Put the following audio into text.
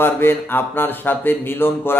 পারবেন আপনার সাথে মিলন করা।